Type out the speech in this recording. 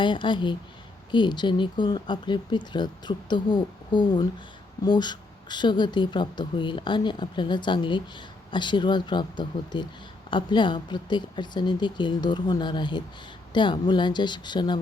आहे की जेणेकरून आपले पितृ तृप्त होऊन मोक्षगती प्राप्त होईल आणि आपल्याला चांगले आशीर्वाद प्राप्त होतील. आपल्या प्रत्येक अडचणी देखील दूर होणार आहेत. त्या मुलांच्या शिक्षणा.